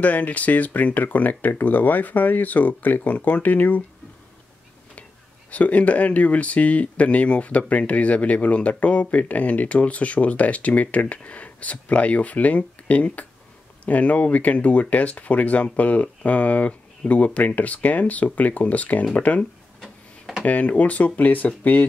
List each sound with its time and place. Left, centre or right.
0.0 s speech: left
5.5 s speech: left
19.8 s tick-tock: centre
20.4 s speech: left